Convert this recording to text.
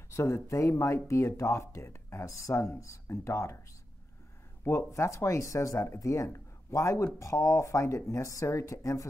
so that they might be adopted as sons and daughters. Well, that's why he says that at the end. Why would Paul find it necessary to emphasize